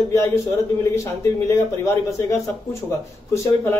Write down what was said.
भी आएगी, शोहरत भी मिलेगी, शांति भी मिलेगा, परिवार भी बसेगा, सब कुछ होगा, खुशियां भी फैला।